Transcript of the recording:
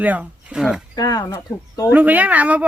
แล้ว 69 เนาะ ถูกโต๊ด หนูก็ยังถามว่า